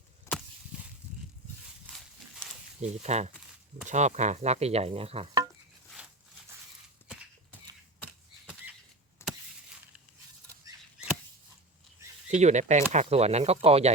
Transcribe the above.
นี่ค่ะ ชอบค่ะรากใหญ่ๆเนี่ยค่ะ ที่อยู่ในแปลงผักสวนนั้นก็กอใหญ่